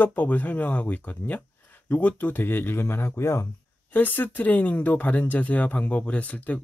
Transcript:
치료법을 설명하고 있거든요. 요것도 되게 읽을만 하고요. 헬스 트레이닝도 바른 자세와 방법을 했을 때.